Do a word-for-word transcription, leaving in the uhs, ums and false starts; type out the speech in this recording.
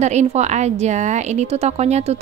Info aja, ini tuh tokonya tutup.